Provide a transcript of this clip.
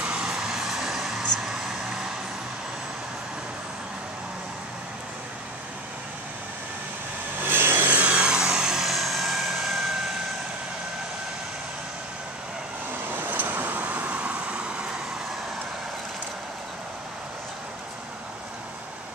(no speech)